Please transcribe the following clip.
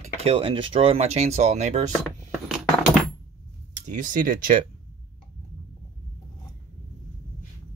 Kill and destroy my chainsaw, neighbors. Do you see the chip?